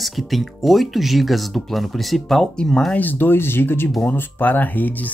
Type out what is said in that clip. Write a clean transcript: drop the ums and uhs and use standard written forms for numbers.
Que tem 8 GB do plano principal e mais 2 GB de bônus para redes.